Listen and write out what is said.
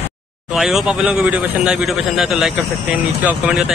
तो I hope आप लोगों को वीडियो पसंद आए। वीडियो पसंद आए तो लाइक कर सकते हैं, नीचे आप कमेंट करते हैं।